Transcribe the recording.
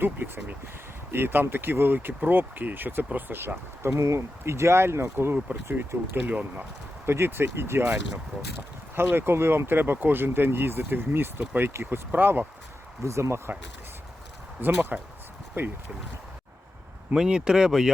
Дуплексами. І там такі великі пробки, що це просто жах. Тому ідеально, коли ви працюєте удаленно. Тоді це ідеально просто. Але коли вам треба кожен день їздити в місто по якихось справах, ви замахаєтесь. Замахаєтесь, повірте мені. Мені треба, я.